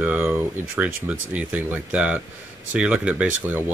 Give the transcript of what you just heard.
No entrenchments, anything like that. So you're looking at basically a